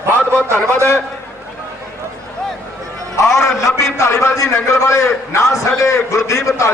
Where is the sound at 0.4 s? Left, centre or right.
Right.